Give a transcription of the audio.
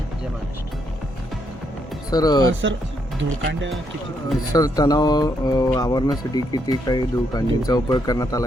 जय Maharashtra. Sir. Sir, धुळकांड्या किती? Sir, तणाव आवरण्यासाठी किती काही धुळकांड्यांचा उपयोग करण्यात आला?